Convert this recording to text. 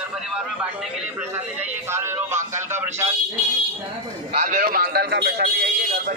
परिवार में बांटने के लिए प्रसाद ले जाइए। काल भैरव महाकाल का प्रसाद, काल भैरव महाकाल का प्रसाद ले जाइए। घर।